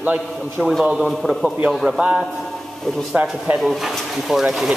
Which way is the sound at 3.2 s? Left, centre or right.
Centre.